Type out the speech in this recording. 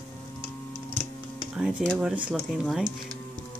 Idea what it's looking like.